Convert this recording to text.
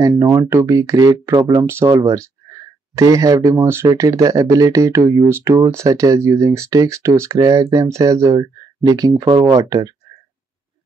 And known to be great problem solvers. They have demonstrated the ability to use tools such as using sticks to scratch themselves or digging for water.